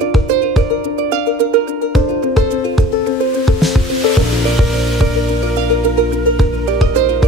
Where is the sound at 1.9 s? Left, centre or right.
Centre.